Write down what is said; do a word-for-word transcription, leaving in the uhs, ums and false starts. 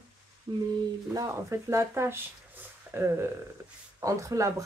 Mais là, en fait, l'attache euh, entre la